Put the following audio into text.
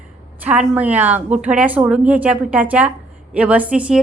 छान गुठळ्या सोडून घ्यायच्या पिठाच्या व्यवस्थितशीर.